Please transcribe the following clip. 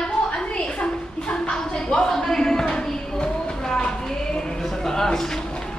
Ako, ano eh, isang taon siya dito. Wow, ang ganda naman dito. Grabe. Maganda sa taas.